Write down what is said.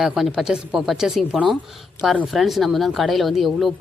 கொஞ்சம் பர்ச்சேசிங் போனோம். பாருங்கள் ஃப்ரெண்ட்ஸ், நம்ம வந்து அந்த கடையில் வந்து எவ்வளோ.